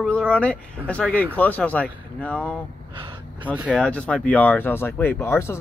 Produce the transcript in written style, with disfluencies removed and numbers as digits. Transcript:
Wheeler on it. I started getting closer. I was like, no. Okay, that just might be ours. I was like, wait, but ours doesn't.